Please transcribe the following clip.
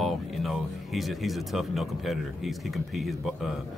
You know, he's a tough, competitor. He compete his.